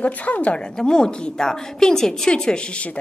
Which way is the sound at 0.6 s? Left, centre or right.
Centre.